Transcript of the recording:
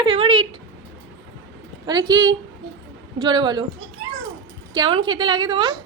Favourite মানে কি? জোরে বলো, কেমন খেতে লাগে তোমার?